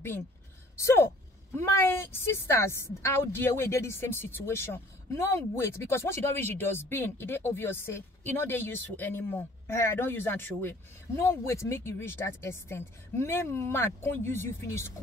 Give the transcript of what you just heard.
Bin. So my sisters out there wey dey the same situation, no wait, because once you don't reach the dustbin, e dey obvious say e no dey useful anymore. I don't use that throw away. No wait make you reach that extent. May man can't use you finish.